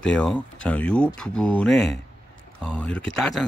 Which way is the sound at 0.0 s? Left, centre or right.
Centre.